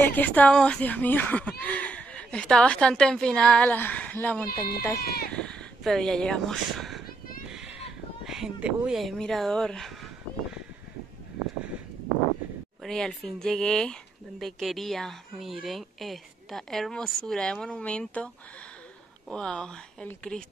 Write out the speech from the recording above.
Aquí estamos, Dios mío. Está bastante empinada la montañita esta, pero ya llegamos. Gente, uy, hay un mirador. Bueno, y al fin llegué donde quería. Miren esta hermosura de monumento. Wow, el Cristo.